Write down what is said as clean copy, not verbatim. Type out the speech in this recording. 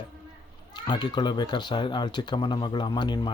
ಹಾಕಿಕೊಳ್ಳಬೇಕಾದ್ರೆ ಸಹ ಅವಳ ಚಿಕ್ಕಮ್ಮನ ಮಗಳು, ಅಮ್ಮ ನೀನು.